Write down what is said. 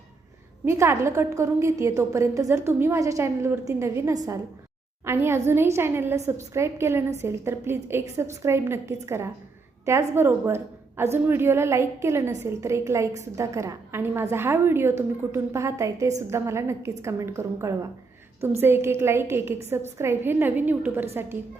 मी कारलं cut करून घेते, तोपर्यंत जर तुम्ही माझ्या चॅनलवरती नवीन असाल आणि अजूनही चॅनलला सबस्क्राईब केलं नसेल तर प्लीज एक सबस्क्राईब नक्कीच करा. त्याचबरोबर अजून व्हिडिओला लाईक केलं नसेल तर एक लाईकसुद्धा करा आणि माझा हा व्हिडिओ तुम्ही कुठून पाहताय ते सुद्धा मला नक्कीच कमेंट करून कळवा. तुमचं एक एक लाईक, एक एक सबस्क्राईब हे नवीन यूट्यूबरसाठी.